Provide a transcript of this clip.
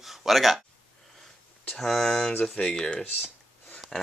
What I got? Tons of figures. And